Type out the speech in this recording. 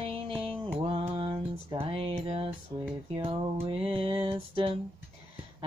Shining ones, guide us with your wisdom.